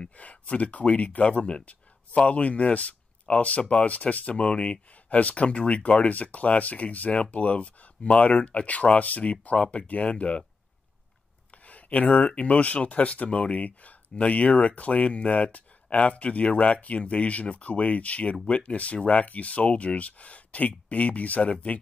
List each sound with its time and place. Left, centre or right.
0.0 s speech: left
11.5 s speech: left